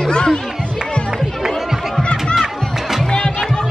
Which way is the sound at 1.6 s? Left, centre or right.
Centre.